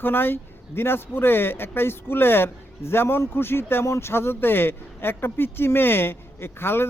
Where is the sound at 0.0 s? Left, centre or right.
Left.